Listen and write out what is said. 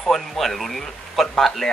คนเหมือนลุ้นกดบัตรเลย